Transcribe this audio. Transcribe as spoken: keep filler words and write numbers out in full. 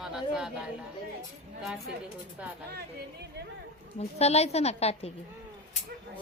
मला चालायला काठी घेऊन चालायचं. मग चालायचं ना काठी घेऊन.